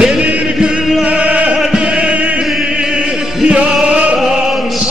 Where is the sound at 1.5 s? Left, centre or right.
Right.